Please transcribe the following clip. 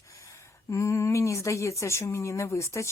Мені здається, що мені не вистачить.